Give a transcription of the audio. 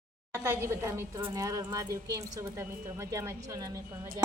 માતાજી બધા મિત્રોને હર હર મહાદેવ. કેમ છો બધા મિત્રો? મજામાં જ છો ને? અમે પણ મજા.